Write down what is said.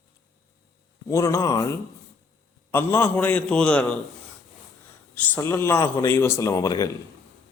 ஒரு நாள் அல்லாஹுடைய தூதர் ஸல்லல்லாஹு அலைஹி வஸல்லம் அவர்கள்